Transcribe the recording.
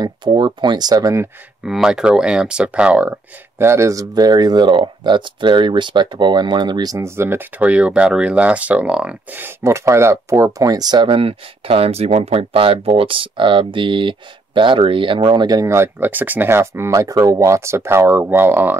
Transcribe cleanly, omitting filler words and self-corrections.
4.7 microamps of power. That is very little. That's very respectable, and one of the reasons the Mitutoyo battery lasts so long. Multiply that 4.7 times the 1.5 volts of the battery, and we're only getting like 6.5 microwatts of power while on.